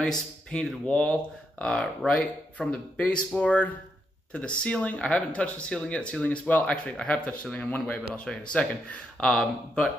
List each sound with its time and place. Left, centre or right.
0.5 s speech: centre
9.3 s speech: centre